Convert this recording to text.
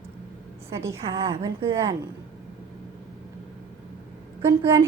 สวัสดีค่ะเพื่อนๆ เพื่อนๆ